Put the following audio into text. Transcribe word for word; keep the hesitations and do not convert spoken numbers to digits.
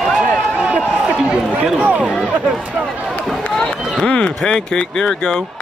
Mmm, pancake. There it go.